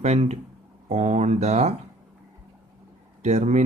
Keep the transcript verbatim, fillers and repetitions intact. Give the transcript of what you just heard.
Depend on the terminal.